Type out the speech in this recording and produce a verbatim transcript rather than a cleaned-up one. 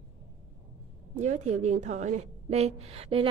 Giới thiệu điện thoại này. Đây, đây là.